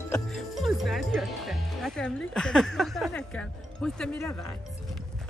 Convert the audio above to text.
Hozzád jöttek. Hát emlékszel, mit mondtál nekem? Hogy te mire vágysz?